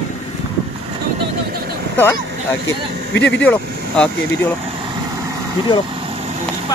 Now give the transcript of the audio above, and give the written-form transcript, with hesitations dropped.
Tahu eh? Okey. Video lo. Okey, video lo. Video lo.